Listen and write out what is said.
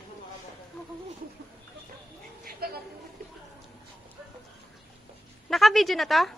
Naka-video na to?